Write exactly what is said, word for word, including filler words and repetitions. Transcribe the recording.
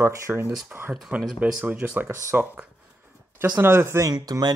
Structure in this part when it's basically just like a sock. Just another thing to mention.